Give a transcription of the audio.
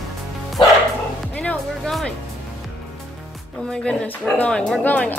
I know, we're going. Oh my goodness, we're going, we're going.